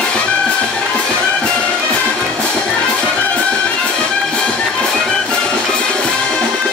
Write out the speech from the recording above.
(no speech)